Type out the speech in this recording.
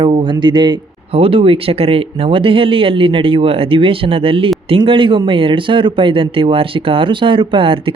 ಹೊಂದಿದೆ. ಹೌದು ವೀಕ್ಷಕರೇ, ನವದೆಹಲಿಯಲ್ಲಿ ನಡೆಯುವ ಅಧಿವೇಶನದಲ್ಲಿ ತಿಂಗಳಿಗೊಮ್ಮೆ 2000 ರೂಪಾಯಿದಂತೆ ವಾರ್ಷಿಕ 6000 ರೂಪಾಯಿ ಆರ್ಥಿಕ.